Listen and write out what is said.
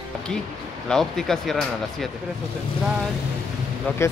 Aquí, la óptica cierran a las 7. Expreso Central, lo que es.